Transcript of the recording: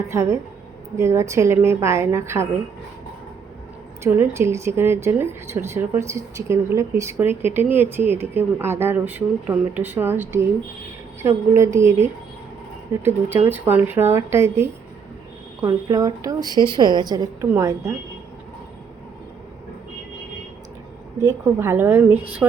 হবে, যেগুলো ছেলে মেয়ে বায়না খাবে। চলুন চিলি চিকেনের জন্য ছোটো ছোটো করে চিকেনগুলো পিস করে কেটে নিয়েছি। এদিকে আদা, রসুন, টমেটো সস, ডিম সবগুলো দিয়ে দিই। একটু 2 চামচ কর্নফ্লাওয়ারটাই দিই, কর্নফ্লাওয়ারটাও শেষ হয়ে গেছে, আর একটু ময়দা দিয়ে খুব ভালোভাবে মিক্স।